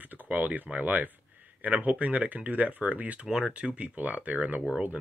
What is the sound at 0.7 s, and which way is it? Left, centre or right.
Speech, right.